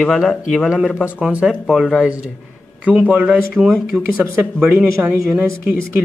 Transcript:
ये वाला मेरे पास कौन सा है, पोलराइज्ड है। क्यों पोलराइज क्यों है, क्योंकि सबसे बड़ी निशानी जो है ना इसकी